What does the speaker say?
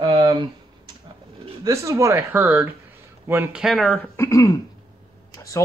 This is what I heard when Kenner sold.